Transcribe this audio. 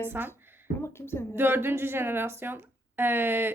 İnsan. Ama kimsenin Dördüncü jenerasyon.